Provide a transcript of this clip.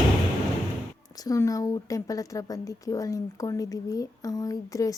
So ನಾವು temple ಹತ್ರ ಬಂದು ಕ್ಯೂ ಅಲ್ಲಿ ನಿಂತ್ಕೊಂಡಿದ್ದೀವಿ. ಇದ್ರ.